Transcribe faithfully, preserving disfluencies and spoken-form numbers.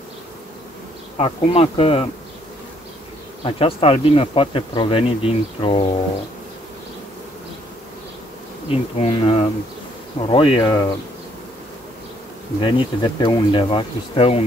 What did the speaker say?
Acum că această albină poate proveni dintr-o dintr-un roi venit de pe undeva și stă.